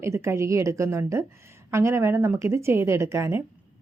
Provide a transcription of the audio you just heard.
ഇത് കഴുകിയെടുക്കുന്നുണ്ട്. അങ്ങനെ വേണം നമുക്കിത് ചെയ്തെടുക്കാൻ.